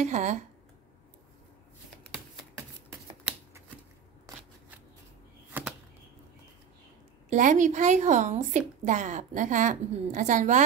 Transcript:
คะ และมีไพ่ของ10ดาบนะคะอาจารย์ว่า